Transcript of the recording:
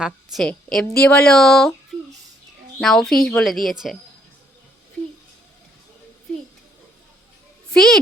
ভাবছে। এফ দিয়ে বলো। না, ও ফিশ বলে দিয়েছে। ফিট।